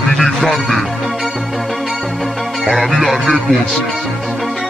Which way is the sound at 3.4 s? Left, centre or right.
Centre.